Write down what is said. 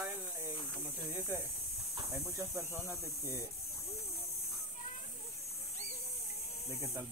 Como se dice, hay muchas personas de que tal